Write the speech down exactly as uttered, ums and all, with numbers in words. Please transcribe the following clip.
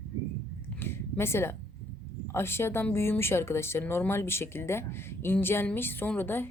Mesela aşağıdan büyümüş arkadaşlar, normal bir şekilde incelmiş, sonra da.